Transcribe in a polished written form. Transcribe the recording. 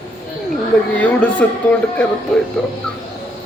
लगे एवढंस तोंड करतोय तो.